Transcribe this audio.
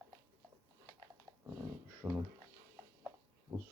Şunu. Bu.